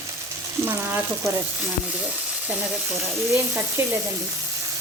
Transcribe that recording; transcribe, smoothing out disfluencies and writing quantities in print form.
మన ఆకుకూర వేస్తున్నాను. ఇదిగో శనగకూర. ఇవేం కట్ చేయలేదండి.